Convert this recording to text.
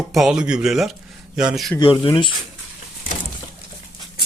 Pahalı gübreler. Yani şu gördüğünüz.